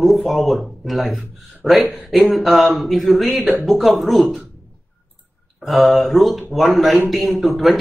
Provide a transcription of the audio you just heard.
Move forward in life, right? In if you read book of Ruth, Ruth 1:19 to 20.